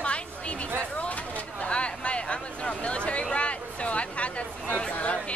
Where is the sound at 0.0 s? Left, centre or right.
Left.